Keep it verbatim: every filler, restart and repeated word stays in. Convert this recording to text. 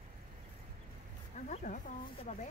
Ăn hết rồi hả con? Cho bà bé.